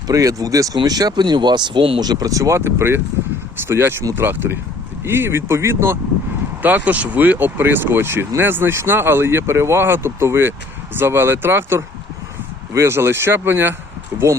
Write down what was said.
При двохдисковому зчепленні у вас ВОМ може працювати при стоячому тракторі. І, відповідно, також в оприскувачі. Незначна, але є перевага, тобто ви завели трактор, вижали зчеплення, ВОМ.